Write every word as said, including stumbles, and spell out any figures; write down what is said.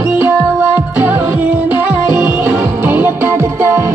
뛰어왔죠 그날이 달려가도.